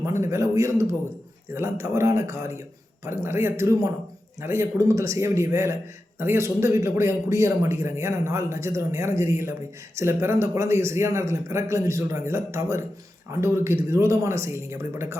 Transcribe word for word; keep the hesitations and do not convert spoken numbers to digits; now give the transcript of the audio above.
மண்ணின் விலை உயர்ந்து போகுது. இதெல்லாம் தவறான காரியம். பாருங்கள், நிறைய திருமணம், நிறைய குடும்பத்தில் செய்ய வேண்டிய வேலை, நிறைய சொந்த வீட்டில் கூட யாரும் குடியேற மாட்டேங்கிறாங்க. ஏன்னா நாள் நட்சத்திரம் நேரம் சரியில்லை அப்படி. சில பிறந்த குழந்தைங்க சரியான நேரத்தில் பிறக்கலன்னு சொல்லி சொல்கிறாங்க. இதெல்லாம் தவறு. ஆண்டவருக்கு இது விரோதமான செயல். நீங்கள் அப்படிப்பட்ட.